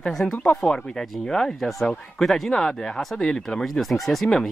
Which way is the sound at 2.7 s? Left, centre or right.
Centre.